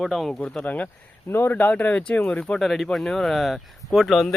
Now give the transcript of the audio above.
அவங்க கொடுத்துட்றாங்க. இன்னொரு டாக்டரை வச்சு இவங்க ரிப்போர்ட்டை ரெடி பண்ணி கோர்ட்டில் வந்து.